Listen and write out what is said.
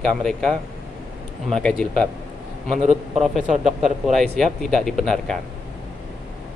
Mereka memakai jilbab. Menurut Profesor Dr. Quraish Shihab tidak dibenarkan.